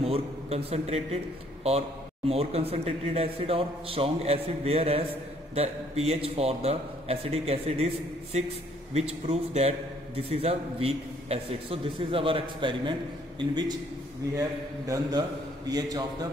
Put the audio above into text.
More concentrated or more concentrated acid or strong acid, whereas the pH for the acetic acid is 6, which proves that this is a weak acid. So this is our experiment in which we have done the pH of the